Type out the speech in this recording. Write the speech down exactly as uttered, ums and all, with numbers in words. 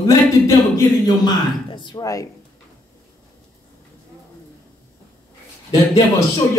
Let the devil get in your mind. That's right. That devil will show you.